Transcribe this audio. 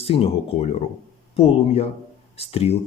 Синього кольору, полум'я, стрілки.